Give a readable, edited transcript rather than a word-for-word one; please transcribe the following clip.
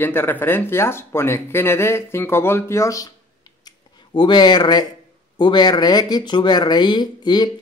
Siguientes referencias, pone GND 5 voltios, VR, VRX, VRI y